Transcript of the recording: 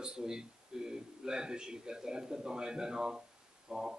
Fogyasztói lehetőségeket teremtett, amelyben a